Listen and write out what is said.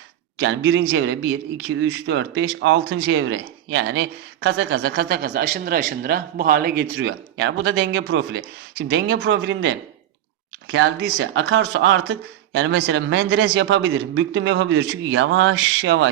Yani birinci evre 1, 2, 3, 4, 5, 6. evre. Yani kaza kaza kaza kaza aşındıra aşındıra bu hale getiriyor. Yani bu da denge profili. Şimdi denge profilinde geldiyse akarsu artık yani mesela menderes yapabilir, büklüm yapabilir. Çünkü yavaş yavaş.